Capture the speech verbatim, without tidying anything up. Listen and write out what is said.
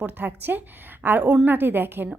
থাকছে। আর ওড়নাটি দেখেন।